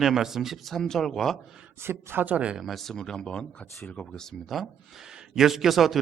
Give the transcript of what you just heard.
말씀 13절과 14절의 말씀을 한번 같이 읽어보겠습니다. 예수께서.